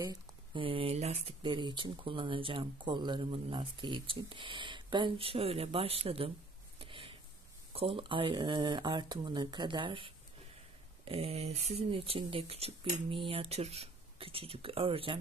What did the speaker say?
Lastikleri için kullanacağım, kollarımın lastiği için. Ben şöyle başladım. Kol artımına kadar sizin için de küçük bir minyatür küçücük öreceğim.